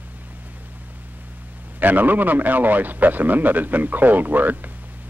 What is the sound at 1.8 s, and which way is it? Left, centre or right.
Speech, right.